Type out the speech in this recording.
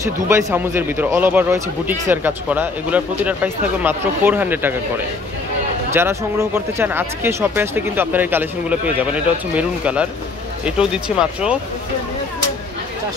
Dubai সামুজের ভিতরে all over রয়েছে বুটিক্সের কাজ করা। এগুলোর প্রতিটার প্রাইস থাকবে মাত্র 400 টাকা করে। যারা সংগ্রহ করতে চান আজকে শপে আসলে কিন্তু আপনারা এই কালেকশনগুলো পেয়ে যাবেন। এটা হচ্ছে মেরুন কালার, এটাও দিচ্ছি মাত্র।